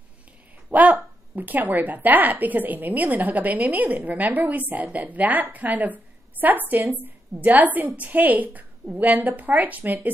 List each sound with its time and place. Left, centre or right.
0.7 s a woman's voice: right